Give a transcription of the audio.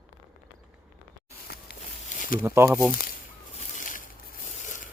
ลุ้นกันต่อครับผม